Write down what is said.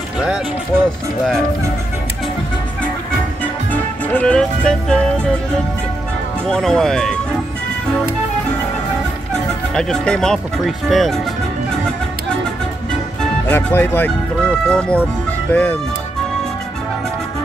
That plus that. One away. I just came off of free spins. And I played like 3 or 4 more spins.